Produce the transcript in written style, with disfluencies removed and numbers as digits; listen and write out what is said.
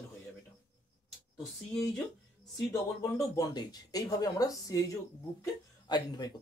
হয়ে যাবে এটা। তো CHO C double bond bond H, এইভাবে আমরা সিএইচও গ্রুপকে আইডেন্টিফাই করতে।